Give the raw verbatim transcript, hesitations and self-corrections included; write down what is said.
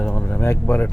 একবারে।